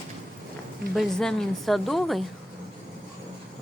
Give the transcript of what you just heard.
Бальзамін садовий.